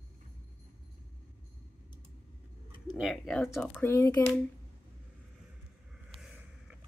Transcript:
There we go, it's all clean again.